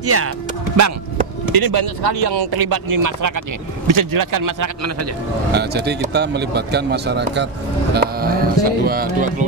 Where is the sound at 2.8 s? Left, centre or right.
Right.